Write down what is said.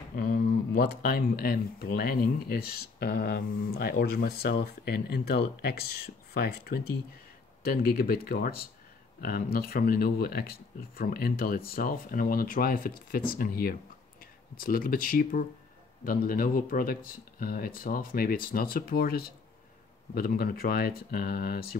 What I am planning is I ordered myself an Intel X520 10 gigabit cards, not from Lenovo, from Intel itself, and I want to try if it fits in here. It's a little bit cheaper than the Lenovo product itself. Maybe it's not supported, but I'm gonna try it, see.